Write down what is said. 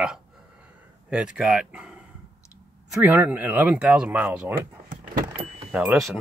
It's got 311,000 miles on it. Now listen.